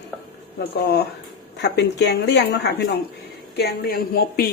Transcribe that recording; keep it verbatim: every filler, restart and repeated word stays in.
แล้วก็ถ้าเป็นแกงเลี่ยงเนาะค่ะพี่น้องแกงเลียงหัวปี